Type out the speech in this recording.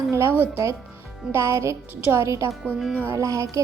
चांगल्या होत आहेत. डायरेक्ट ज्वारी टाकून लाह्या केल्या.